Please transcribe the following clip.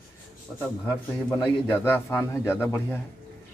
बस आप घर से ही बनाइए, ज़्यादा आसान है, ज़्यादा बढ़िया है।